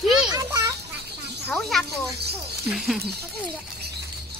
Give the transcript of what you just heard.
Haus aku. Aku enggak.